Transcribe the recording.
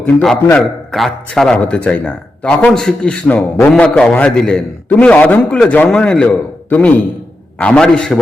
কিন্তু আপনার কাজ ছাড়া হতে চাই না। তখন শ্রীকৃষ্ণ ব্রহ্মাকে অভয় দিলেন, তুমি অধমকুলে জন্ম নিলেও তুমি আমারই সেবক।